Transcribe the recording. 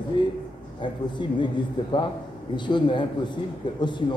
Impossible n'existe pas. Une chose n'est impossible que aussi longtemps.